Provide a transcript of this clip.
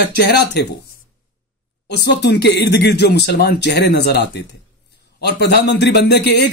चेहरा थे वो, उस वक्त उनके इर्द गिर्द जो मुसलमान चेहरे नजर आते थे, और प्रधानमंत्री बनने के एक